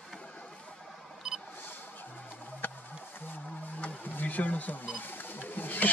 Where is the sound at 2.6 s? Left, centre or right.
Left.